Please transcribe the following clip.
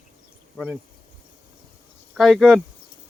วันนี้ไกลเกิน